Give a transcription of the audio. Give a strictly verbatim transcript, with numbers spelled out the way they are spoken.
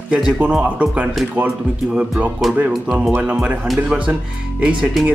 ইয়া যে কোনো out of country call তুমি কীভাবে ব্লক করবে এবং তোমার মোবাইল নাম্বারে হান্ড্রেড পার্সেন্ট এই সেটিংয়ের।